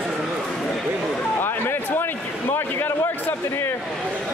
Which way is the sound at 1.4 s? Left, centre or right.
Left.